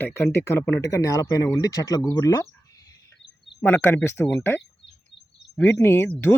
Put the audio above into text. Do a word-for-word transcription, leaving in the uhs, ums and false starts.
కంటికి కనపడినట్టుగా నేలపైన ఉండి చెట్ల గుబురులో మనకు కనిపిస్తూ ఉంటాయి. వీటిని దూ.